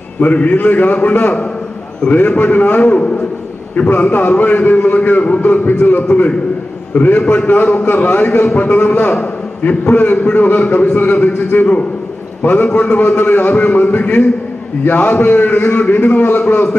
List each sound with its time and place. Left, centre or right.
0.2 s a man's voice: left
6.9 s a man's voice: left